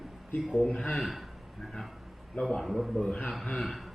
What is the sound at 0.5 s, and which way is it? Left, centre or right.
Speech, left.